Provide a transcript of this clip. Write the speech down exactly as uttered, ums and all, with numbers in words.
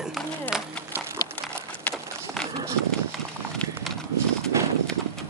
Yeah.